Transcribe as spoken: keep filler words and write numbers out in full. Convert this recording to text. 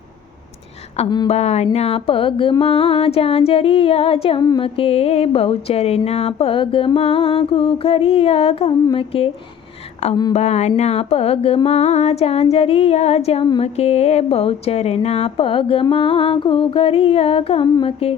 અંબાના પગમાં ઝાંઝરિયા ઝમકે, બહુચરના પગમાં ઘૂઘરિયા ગમકે. અંબાના પગમાં ઝાંઝરિયા ઝમકે, બહુચરના પગમાં ઘૂઘરિયા ગમકે.